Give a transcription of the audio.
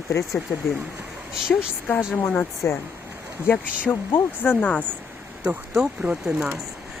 31. Що ж скажемо на це? Якщо Бог за нас, то хто проти нас?